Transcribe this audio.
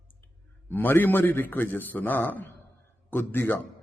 మరీ మరీ రిక్వెస్ట్ చేస్తున్నా, కొద్దిగా.